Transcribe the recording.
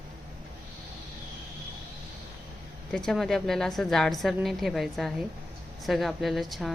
त्याच्यामध्ये आपल्याला असं जाडसर नाही ठेवायचं आहे, सगळं आपल्याला छान.